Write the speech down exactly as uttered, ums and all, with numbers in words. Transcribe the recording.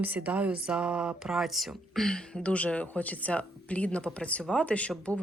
Сідаю за працю. Дуже хочеться плідно попрацювати, щоб був.